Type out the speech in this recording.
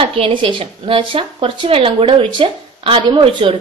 ആക്കിയതിന് ശേഷം, എന്ന് വെച്ചാൽ കുറച്ച് വെള്ളം കൂടെ ഒഴിച്ച് ആദ്യം ഒഴിച്ചു കൊടുക്കുക.